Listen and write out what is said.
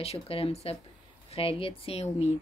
शुक्र हम सब खैरियत से। उम्मीद।